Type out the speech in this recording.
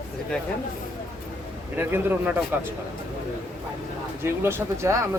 দেখেন, এটা কিন্তু ওড়নাটাও কাজ করা। যেগুলোর সাথে যা আমরা।